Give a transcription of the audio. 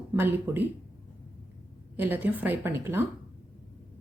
மல்லிப்பொடி எல்லாத்தையும் ஃப்ரை பண்ணிக்கலாம்.